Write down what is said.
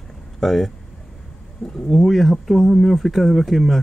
اي. وهو يهبطوها من في كهرباء كيما.